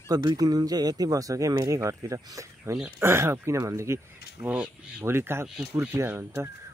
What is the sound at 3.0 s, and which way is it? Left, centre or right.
Speech, right.